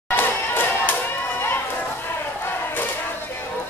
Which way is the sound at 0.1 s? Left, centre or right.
Left.